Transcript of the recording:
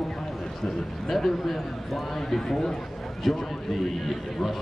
Pilots that had never been flying before joined the Russian.